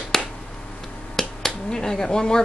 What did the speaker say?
All right, I got one more